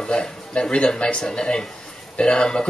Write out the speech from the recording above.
That rhythm makes that name. But I